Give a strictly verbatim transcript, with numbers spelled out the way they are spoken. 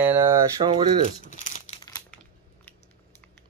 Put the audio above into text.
And uh, show them what it is.